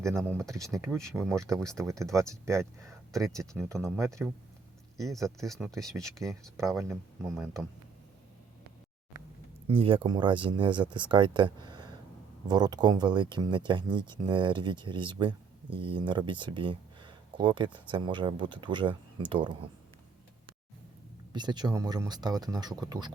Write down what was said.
Динамометричний ключ ви можете виставити 25-30 Нм і затиснути свічки з правильним моментом. Ні в якому разі не затискайте воротком великим, не тягніть, не рвіть різьби і не робіть собі клопіт, це може бути дуже дорого. Після чого можемо ставити нашу котушку.